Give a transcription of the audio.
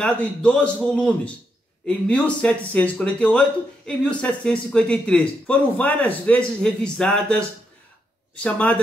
Em dois volumes, em 1748 e 1753. Foram várias vezes revisadas, chamada